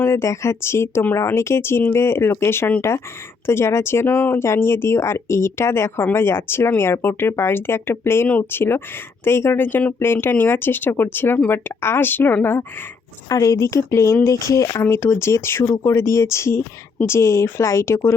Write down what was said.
তোমাদের দেখাচ্ছি, তোমরা অনেকেই চিনবে লোকেশনটা, তো যারা চেনো জানিয়ে দিও। আর এইটা দেখো, আমরা যাচ্ছিলাম এয়ারপোর্টের পাশ দিয়ে একটা প্লেন উঠছিল, তো এই কারণের জন্য প্লেনটা নেওয়ার চেষ্টা করছিলাম, বাট আসলো না। আর এদিকে প্লেন দেখে আমি তো জেদ শুরু করে দিয়েছি যে ফ্লাইটে করে।